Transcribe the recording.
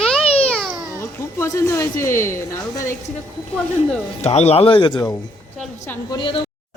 ওর খুব পছন্দ হয়েছে নাড়ুটা, দেখছি তো খুব পছন্দ। টাক লাল হয়ে গেছে বাবু। চল স্নান করিয়ে দেবো।